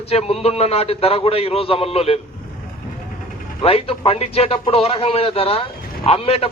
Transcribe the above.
ముందున్న నాటి ధర కూడా ఈ రోజు అమల్లో లేదు. రైతు పండించేటప్పుడు ఒక రకమైన ధర, అమ్మేటప్పుడు.